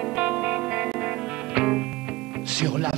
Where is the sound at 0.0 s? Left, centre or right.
Right.